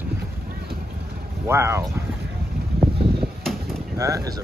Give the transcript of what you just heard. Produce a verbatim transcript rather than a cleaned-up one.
Wow. That is a